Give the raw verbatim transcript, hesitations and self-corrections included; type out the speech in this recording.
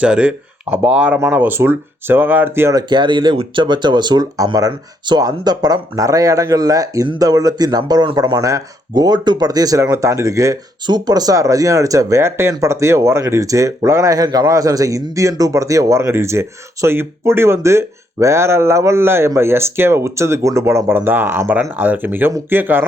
அபாரமான வசூல். சிவகார்த்தியோட கேரியரிலே உச்சபட்ச வசூல் அமரன். ஸோ அந்த படம் நிறைய இடங்களில் இந்த வருடத்தின் நம்பர் ஒன் படமான கோட்டு படத்தையே சில இடங்களை தாண்டி இருக்கு. சூப்பர் ஸ்டார் ரஜினிகாந்த் நடித்த வேட்டையன் படத்தையே ஓரங்கட்டிருச்சு. உலகநாயகன் கமலஹாசன் நடித்த இந்தியன் டூ படத்தையே ஓரங்கட்டிருச்சு. ஸோ இப்படி வந்து வேற லெவலில் நம்ம எஸ்கேவை உச்சத்துக்கு கொண்டு போன படம் தான் அமரன். அதற்கு மிக முக்கிய காரணம்.